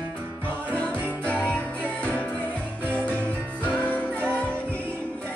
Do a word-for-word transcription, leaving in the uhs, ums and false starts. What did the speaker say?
Bara min ängel, ängel i sjunde himlen.